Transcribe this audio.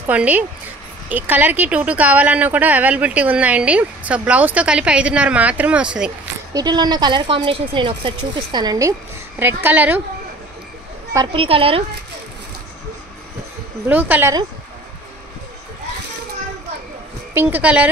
చేసుకోండి. ఈ కలర్కి 2 2 కావాలన్నా కూడా అవైలబిలిటీ ఉన్నాయండి. సో బ్లౌజ్తో కలిపి 5.5 మాత్రమే వస్తుంది. వీటిలో ఉన్న కలర్ కాంబినేషన్స్ నేను ఒకసారి చూపిస్తానండి. Red colour, purple colour, blue colour, pink colour.